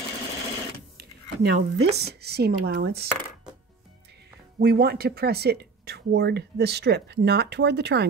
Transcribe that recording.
Now this seam allowance, we want to press it toward the strip, not toward the triangle.